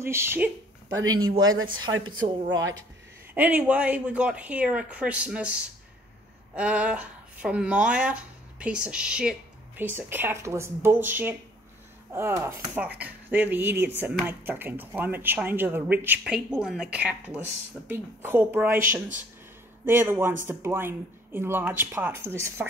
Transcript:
This shit. But anyway, let's hope it's all right. Anyway, we got here a Christmas from Myer. Piece of shit. Piece of capitalist bullshit. Oh, fuck. They're the idiots that make fucking climate change, are the rich people and the capitalists, the big corporations. They're the ones to blame in large part for this fucking